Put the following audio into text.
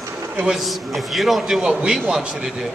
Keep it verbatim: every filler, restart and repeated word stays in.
It was, if you don't do what we want you to do,